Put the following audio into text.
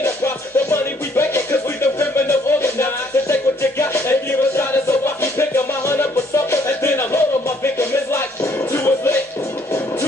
The money we banking, 'cause we the criminals organized. To take what you got and give a shot, and so I keep picking my hunt up a sucker, and then I load on my victim. It's like two is lit.